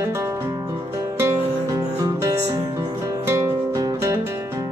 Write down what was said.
(no speech)